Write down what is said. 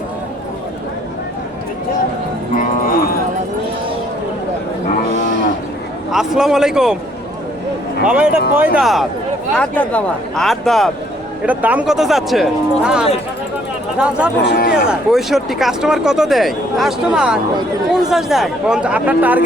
আসসালামু আলাইকুম বাবা, এটা কয় দাঁত? 8 দাঁত বাবা। 8 দাঁত। এটার দাম কত যাচ্ছে? দাম 65,000। 65। কাস্টমার কত দেয়? কাস্টমার 50 দেয়। আপনার টার্গেট?